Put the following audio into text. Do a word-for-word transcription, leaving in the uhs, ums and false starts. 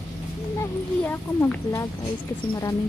Nahihiya ako mag-vlog guys kasi maraming